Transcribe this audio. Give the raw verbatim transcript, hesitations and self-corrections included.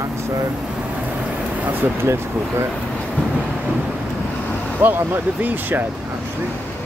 So that's the political bit. Well, I'm at the V Shed, actually.